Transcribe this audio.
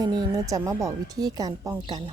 มื้อนี้นุชจะมาบอกวิธีการป้องกัน